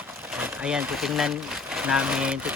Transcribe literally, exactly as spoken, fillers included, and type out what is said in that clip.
Ayan, titingnan namin.